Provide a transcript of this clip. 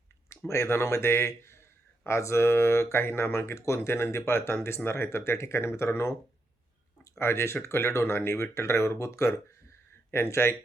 मैदानामध्ये आज काही नामांकित कोणते नंदी पळताना दिसणार आहे, तर त्या ठिकाणी मित्रांनो, अजय शेट कलेढोण आणि विठ्ठल ड्रायव्हर बुतकर यांच्या एक.